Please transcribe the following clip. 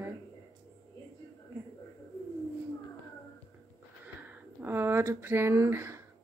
और फ्रेंड।